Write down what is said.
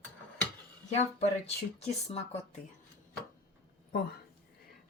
Я в передчутті смакоти. О,